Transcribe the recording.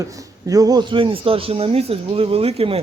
Його свині старші на місяць були великими.